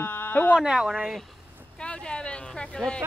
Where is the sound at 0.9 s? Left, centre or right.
Centre.